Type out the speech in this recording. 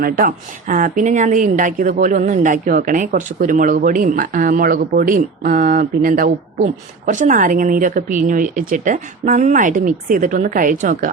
കേട്ടോ. പിന്നെ ഞാൻ ഉണ്ടാക്കിയതുപോലെ ഒന്ന് ഉണ്ടാക്കി നോക്കണേ. കുറച്ച് കുരുമുളക് പൊടിയും മുളക് പൊടിയും പിന്നെന്താ ഉപ്പും കുറച്ച് നാരങ്ങ നീരൊക്കെ പിഴിഞ്ഞ് വെച്ചിട്ട് നന്നായിട്ട് മിക്സ് ചെയ്തിട്ടൊന്ന് കഴിച്ചു നോക്കുക.